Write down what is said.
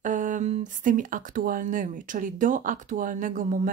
z tymi aktualnymi, czyli do aktualnego momentu.